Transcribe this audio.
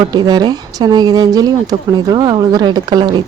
ಕೊಟ್ಟಿದ್ದಾರೆ, ಚೆನ್ನಾಗಿದೆ. ಅಂಜಲಿ ಒಂದು ತಗೊಂಡಿದ್ರು, ಅವಳದು ರೆಡ್ ಕಲರ್ ಇತ್ತು.